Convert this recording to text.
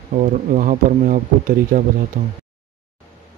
और वहाँ पर मैं आपको तरीका बताता हूँ।